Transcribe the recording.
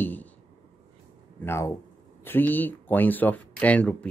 Now 3 coins of 10 rupee.